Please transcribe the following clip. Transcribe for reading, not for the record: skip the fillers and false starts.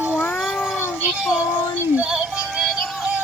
ว้าวทุกคน